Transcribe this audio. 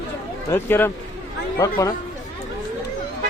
Evet Kerem. Bak bana.